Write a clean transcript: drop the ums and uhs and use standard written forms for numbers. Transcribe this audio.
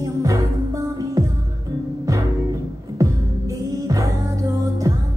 기억나는 밤이야. 입에도.